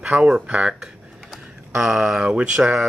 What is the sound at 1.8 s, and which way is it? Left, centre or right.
Speech, centre.